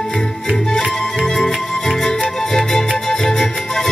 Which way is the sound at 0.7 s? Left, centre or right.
Centre.